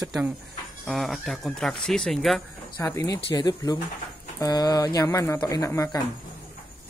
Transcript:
Sedang ada kontraksi sehingga saat ini dia itu belum nyaman atau enak makan.